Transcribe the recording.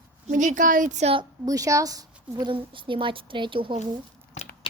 Мені кажется, ми зараз будемо знімати третю главу.